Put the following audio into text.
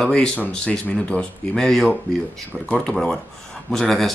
Lo veis, son 6 minutos y medio, vídeo súper corto, pero bueno. Muchas gracias.